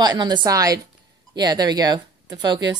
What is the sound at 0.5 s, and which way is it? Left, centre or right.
Speech, right.